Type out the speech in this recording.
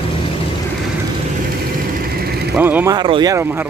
Vamos a rodear, vamos a rodear.